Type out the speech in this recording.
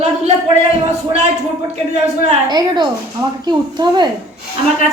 তুললে পড়ে যাবে, এবার সরায় ঠোঁট ফোট কেটে যাবে, সরায়। এই টোটো, আমাকে কি উঠতে হবে? আমার কাছে।